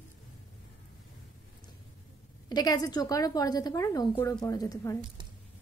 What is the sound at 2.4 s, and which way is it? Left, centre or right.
A woman's voice, centre.